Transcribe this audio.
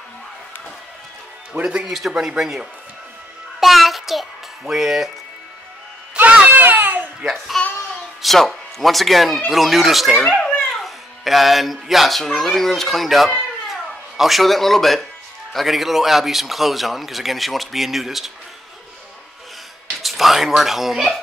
What did the Easter Bunny bring you? Basket. With? Egg. Yes. So, once again, little nudist there. And yeah, so the living room's cleaned up. I'll show that in a little bit. I gotta get little Abby some clothes on, because again, she wants to be a nudist. It's fine, we're at home.